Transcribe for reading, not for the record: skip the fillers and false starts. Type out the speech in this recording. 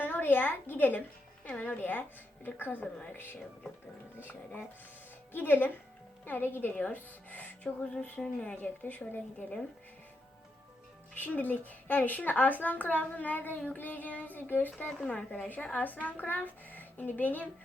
Oraya gidelim. Hemen oraya. Böyle kazalım arkadaşlar bloklarımızı şöyle. Gidelim. Nerede gidiyoruz? Çok uzun sürmeyecekti. Şöyle gidelim. Şimdilik yani şimdi Arslan Craft'ı nerede yükleyeceğimizi gösterdim arkadaşlar. Aslan Craft yani benim.